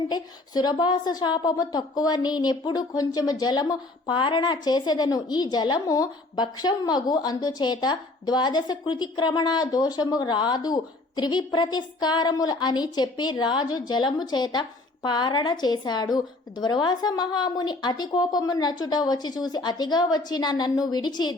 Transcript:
సురభాస శాపము తక్కువ. నేనెప్పుడు కొంచెము జలము పారణ చేసేదను. ఈ జలము భక్ష్యం మగు. అందుచేత ద్వాదశ కృతిక్రమణ దోషము రాదు త్రివిప్రతిస్కారములు అని చెప్పి రాజు జలము చేత పారణ చేశాడు. దుర్వాస మహాముని అతి కోపము నచ్చుట వచ్చి చూసి అతిగా వచ్చిన నన్ను విడిచి.